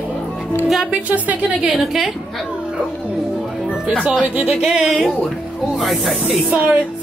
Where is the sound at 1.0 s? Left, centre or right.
Right.